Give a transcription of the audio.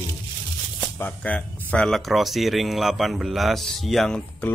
Pakai velg Rossi ring 18 yang